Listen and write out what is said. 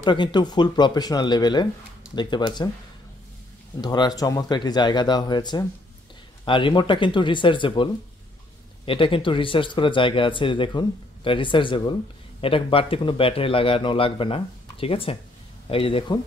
এটা কিন্তু ফুল প্রফেশনাল লেভেলের, দেখতে পাচ্ছেন ধরার চমৎকার একটি জায়গা দেওয়া হয়েছে। আর রিমোটটা কিন্তু রিচার্জেবল, এটা কিন্তু রিচার্জ করার জায়গা আছে, দেখুন এটা রিচার্জেবল, এটা বাড়তি কোনো ব্যাটারি লাগানো লাগবে না, ঠিক আছে। এই যে দেখুন।